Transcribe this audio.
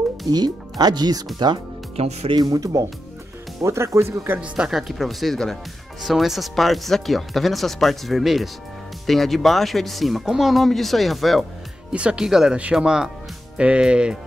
E a disco, tá? Que é um freio muito bom. Outra coisa que eu quero destacar aqui pra vocês, galera, são essas partes aqui, ó. Tá vendo essas partes vermelhas? Tem a de baixo e a de cima. Como é o nome disso aí, Rafael? Isso aqui, galera, chama